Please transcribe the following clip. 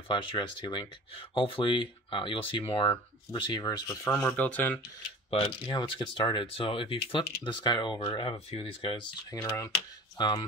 Flash through STLink. Hopefully, you'll see more receivers with firmware built in. But yeah, let's get started. So if you flip this guy over, I have a few of these guys hanging around.